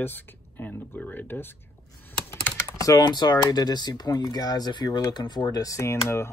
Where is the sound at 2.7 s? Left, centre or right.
Left.